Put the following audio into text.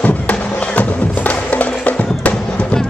(no speech)